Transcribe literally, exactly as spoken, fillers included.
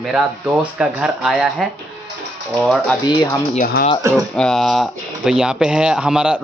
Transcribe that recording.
मेरा दोस्त का घर आया है और अभी हम यहाँ तो यहाँ पे है हमारा।